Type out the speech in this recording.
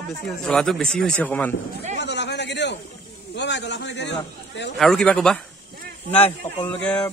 জ্বলাটো বেছি হৈছে অকণমান। আৰু কিবা ক'বা? নাই, সকলোকে।